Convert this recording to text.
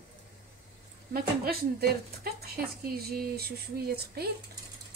ما كنبغيش ندير الدقيق حيت كيجي شوية ثقيل.